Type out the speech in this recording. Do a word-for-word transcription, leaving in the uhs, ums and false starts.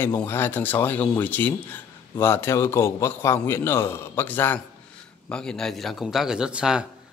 Ngày mùng hai tháng sáu hai không một chín và theo yêu cầu của bác Khoa Nguyễn ở Bắc Giang. Bác hiện nay thì đang công tác ở rất xa.